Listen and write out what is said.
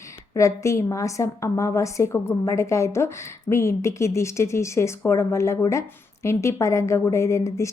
ప్రతి మాసం అమావాస్యకు గుమ్మడికాయతో మీ ఇంటికి దిష్టి తీసేసుకోవడం వల్ల కూడా ఇంటి పరంగా కూడా ఏదైనా దిష్టి.